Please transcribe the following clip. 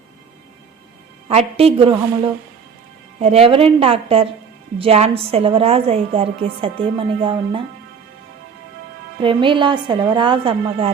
అట్టి గృహములో reverend doctor John Selvaraj అయ్య గారికి సతీమణిగా ఉన్న ప్రమీల సెల్వరాజ్ అమ్మగారి.